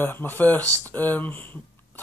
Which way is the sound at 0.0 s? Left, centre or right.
Left.